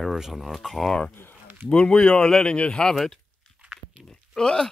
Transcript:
Errors on our car, but we are letting it have it.